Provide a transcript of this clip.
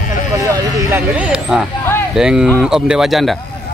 Deng Om Dewa Janda.